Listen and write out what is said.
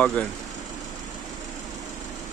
Morgen.